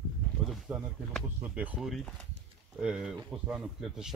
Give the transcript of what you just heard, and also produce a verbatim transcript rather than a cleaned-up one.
ودو بتانا كيلو قصرة بخوري وقصرانو ثلاثة.